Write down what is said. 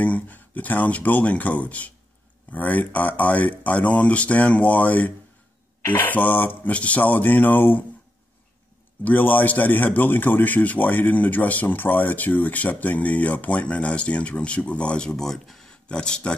The town's building codes. All right, I don't understand why, if Mr. Saladino realized that he had building code issues, why he didn't address them prior to accepting the appointment as the interim supervisor, but that's